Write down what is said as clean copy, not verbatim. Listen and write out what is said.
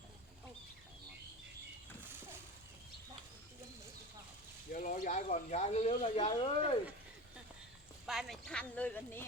เดี๋ยวรอยายก่อนยายเร็วๆนะยายเอ้ย ไปไม่ทันเลยวันนี้